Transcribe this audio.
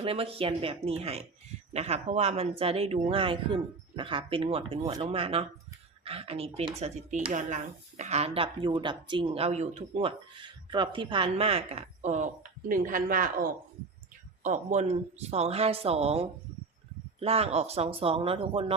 เลยมาเขียนแบบนี้ให้นะคะ เพราะว่ามันจะได้ดูง่ายขึ้นนะคะ เป็นงวดเป็นงวดลงมาเนาะ อ่ะอันนี้เป็นสถิติย้อนหลังนะคะ ดับอยู่ดับจริงเอาอยู่ทุกงวด รอบที่ผ่านมากอะออก1ธันวาออกบน252ล่างออก22เนาะทุกคนเนาะ